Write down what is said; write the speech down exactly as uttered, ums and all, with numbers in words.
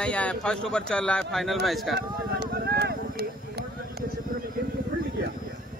नहीं आए, first over चल रहा है फाइनल मैच का।